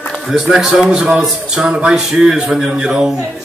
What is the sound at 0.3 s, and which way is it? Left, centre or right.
A man's voice, centre.